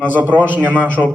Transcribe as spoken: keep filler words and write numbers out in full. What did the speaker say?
На запрошення нашого.